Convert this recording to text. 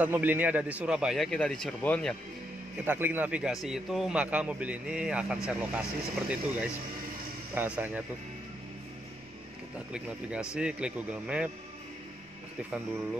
Saat mobil ini ada di Surabaya, kita di Cirebon ya. Kita klik navigasi itu, maka mobil ini akan share lokasi seperti itu guys. Bahasanya tuh. Kita klik navigasi, klik Google Map, aktifkan dulu.